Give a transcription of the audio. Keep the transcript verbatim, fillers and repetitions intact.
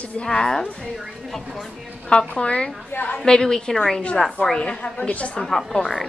To have? Popcorn. Popcorn? Maybe we can arrange that for you and get you some popcorn.